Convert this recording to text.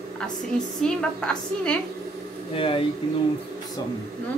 Assim, em cima, assim, né? É aí que não são. Não.